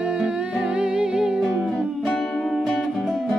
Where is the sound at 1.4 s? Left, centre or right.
Centre.